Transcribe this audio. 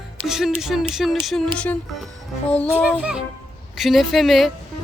Düşün, düşün, düşün, düşün, düşün. Allah. Künefe. Künefe mi?